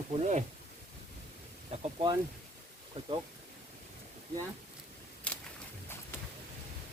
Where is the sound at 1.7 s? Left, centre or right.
Centre.